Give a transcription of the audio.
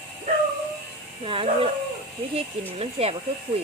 นะวิธีกินให้มันแซ่บก็คือคุย